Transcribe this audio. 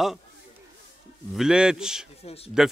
Village.